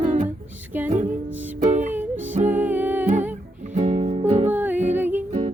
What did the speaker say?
Kalmamışken hiçbir şeye bu böyle.